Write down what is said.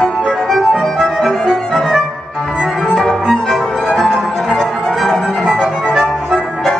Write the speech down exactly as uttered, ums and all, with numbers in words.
(no speech)